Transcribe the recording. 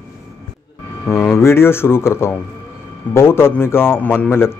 Video शुरू करता हूँ। बहुत आदमी का मन में लगता।